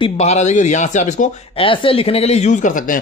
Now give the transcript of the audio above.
Tip बाहर आ जाएगी और यहां से आप इसको ऐसे लिखने के लिए यूज कर सकते हैं।